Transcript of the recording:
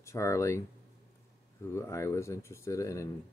Charlie, who I was interested in.